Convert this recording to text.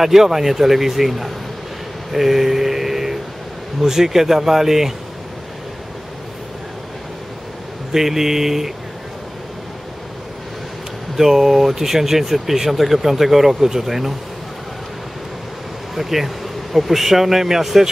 Radiowa, nie telewizyjna. Muzykę dawali, byli do 1955 roku tutaj, no. Takie opuszczone miasteczko.